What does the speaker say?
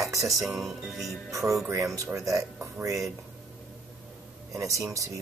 Accessing the programs or that grid, and it seems to be